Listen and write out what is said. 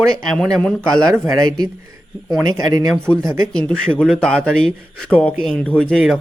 পরে এমন এমন কালার ভ্যারাইটির অনেক অ্যাডেনিয়াম ফুল থাকে, কিন্তু সেগুলো তাড়াতাড়ি স্টক এন্ড হয়ে যায়।